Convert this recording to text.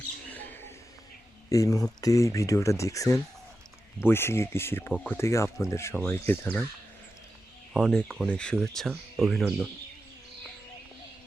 এই মুহূর্তে এই ভিডিওটা দেখছেন, বৈশাখী কৃষির পক্ষ থেকে আপনাদের সবাইকে জানাই অনেক অনেক শুভেচ্ছা, অভিনন্দন।